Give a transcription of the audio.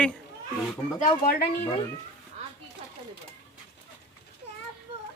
যাও বলটা নিয়ে যাও।